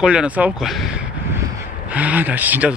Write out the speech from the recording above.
걸려나 싸울걸. 아, 날씨 진짜.